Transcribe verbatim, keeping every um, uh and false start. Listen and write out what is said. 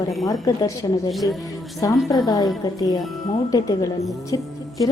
ಮಾರ್ಗದರ್ಶನದಲ್ಲಿ ಸಾಂಪ್ರದಾಯಿಕತೆಯ ಮೌಢ್ಯತೆಗಳನ್ನು.